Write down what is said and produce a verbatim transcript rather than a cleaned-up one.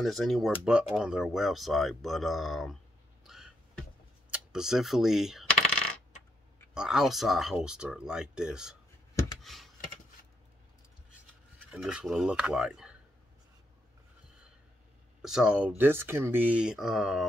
This anywhere but on their website, but um, specifically an outside holster like this, and this what it look like. So this can be um.